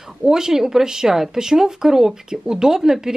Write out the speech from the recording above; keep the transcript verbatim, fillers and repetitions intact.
Очень упрощает. Почему в коробке удобно перемешивать?